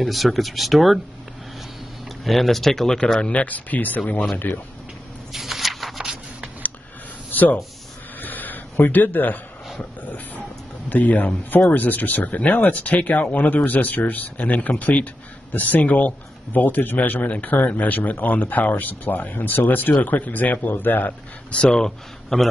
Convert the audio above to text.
The circuit's restored. And let's take a look at our next piece that we want to do. So we did the 4 resistor circuit. Now let's take out one of the resistors and then complete the single voltage measurement and current measurement on the power supply. And so let's do a quick example of that. So I'm going to